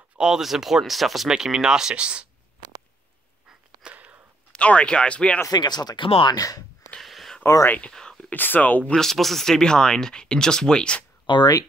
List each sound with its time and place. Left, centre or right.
0.2 s speech: centre
3.9 s a sound: centre
4.5 s speech: centre
5.5 s speech: left
7.0 s a sound: centre
7.4 s speech: left
7.9 s whispering: centre
8.3 s speech: left
8.9 s speech: centre